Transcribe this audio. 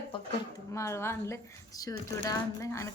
स्वयंपाक करते. माळव आणले, शिवचिवडा आणले आणि.